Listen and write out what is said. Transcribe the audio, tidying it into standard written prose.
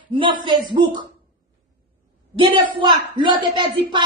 nan Facebook. Gen de fwa, lè w te pèdi.